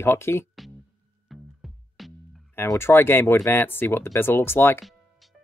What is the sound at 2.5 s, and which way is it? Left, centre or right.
Speech, left.